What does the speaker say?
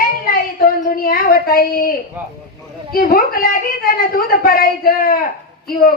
लाई तोन दुनिया वताई। की भूक लागी जना दूध पराईच, की वो।